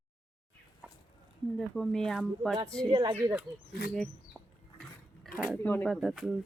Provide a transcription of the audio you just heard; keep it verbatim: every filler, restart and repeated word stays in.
দেখো মেয়ে আম পাড়ছে, লাগিয়ে রাখো। এদিকে খারকুন পাতা তুলছে।